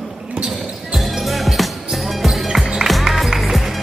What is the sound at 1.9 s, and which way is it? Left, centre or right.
Music, centre.